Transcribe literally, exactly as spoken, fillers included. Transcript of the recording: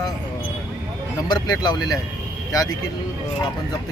Number plate लावलेल्या आहेत त्या देखील अ, आपण जप्त.